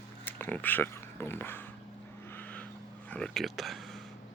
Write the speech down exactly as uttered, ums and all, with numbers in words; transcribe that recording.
Вообще бомба. Ракета.